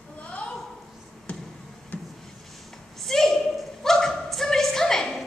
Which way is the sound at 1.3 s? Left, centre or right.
Left.